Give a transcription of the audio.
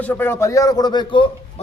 ರೂಪಾಯಿಗಳ ಪರಿಹಾರ ಕೊಡಬೇಕು.